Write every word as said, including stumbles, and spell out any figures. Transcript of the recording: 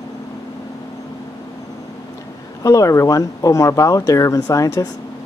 Hello everyone, Omar Ballard, the Urban Scientist.